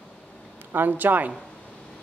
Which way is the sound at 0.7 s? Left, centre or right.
Right.